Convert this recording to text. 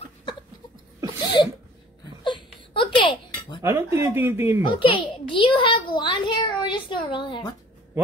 Okay. Anong tinitingin-tingin mo? Okay, do you have blonde hair or just normal hair? What?